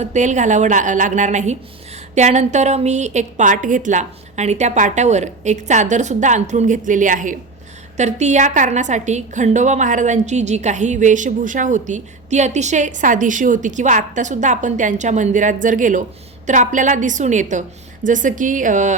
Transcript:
तेल घालावं लागणार नाही. त्यानंतर मी एक पाट घेतला आणि त्या पाटावर एक चादरसुद्धा अंथरून घेतलेली आहे. तर ती या कारणासाठी खंडोबा महाराजांची जी काही वेशभूषा होती ती अतिशय साधीशी होती किंवा आत्तासुद्धा आपण त्यांच्या मंदिरात जर गेलो तर आपल्याला दिसून येतं, जसं की.